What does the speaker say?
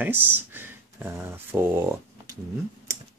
Case for.